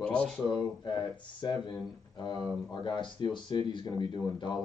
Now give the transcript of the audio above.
But also at 7, our guy Steel City is going to be doing Dollar.